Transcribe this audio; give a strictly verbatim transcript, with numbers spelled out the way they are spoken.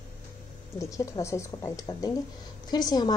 देखिए थोड़ा सा इसको टाइट कर देंगे। फिर से हमारा।